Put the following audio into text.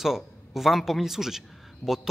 Co wam powinni służyć, bo to